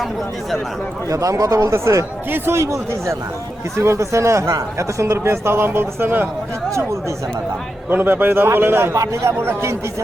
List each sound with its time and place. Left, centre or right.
1.1 s speech: right
7.9 s a man's voice: right